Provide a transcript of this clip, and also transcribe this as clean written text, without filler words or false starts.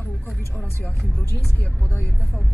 Arłukowicz oraz Joachim Brudziński, jak podaje TVP.